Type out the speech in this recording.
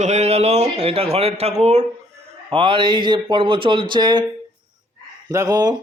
হয়ে গেল, এটা ঘরের ঠাকুর। আর এই যে পর্ব চলছে দেখো।